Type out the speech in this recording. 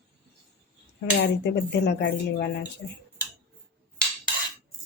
હવે આ રીતે બધે લગાડી લેવાના છે.